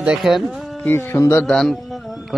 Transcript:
দেখেন কি সুন্দর ধান।